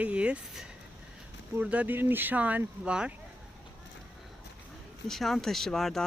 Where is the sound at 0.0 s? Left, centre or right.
Centre.